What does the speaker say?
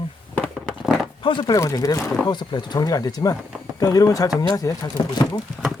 Power supply 먼저 연결해 볼게요. Power supply 좀 정리가 안 됐지만 일단 여러분 잘 정리하세요. 잘 좀 보시고.